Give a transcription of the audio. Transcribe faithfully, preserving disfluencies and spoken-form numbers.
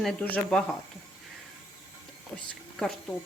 Не дуже багато. Так, ось картопля.